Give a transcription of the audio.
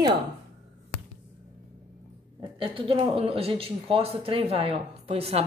Ó. É tudo, a gente encosta, o trem vai, ó. Põe sabão.